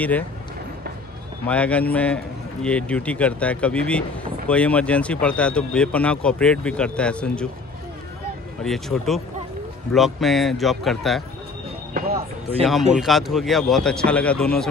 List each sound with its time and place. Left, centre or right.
1.5 s speech: centre
8.6 s speech: centre
11.9 s speech: right
12.9 s speech: centre